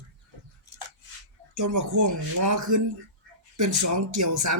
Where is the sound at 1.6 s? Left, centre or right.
Right.